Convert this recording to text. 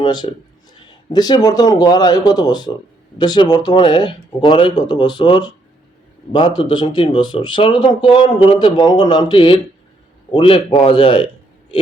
মাসের। দেশের বর্তমান গড় আয়ু কত বছর? দেশের বর্তমানে গড় আয়ু কত বছর? 72.3 বছর। সর্বপ্রথম কোন গ্রন্থে বঙ্গ নামটির উল্লেখ পাওয়া যায়?